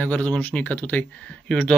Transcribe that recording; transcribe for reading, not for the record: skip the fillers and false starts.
Rozłącznika tutaj już do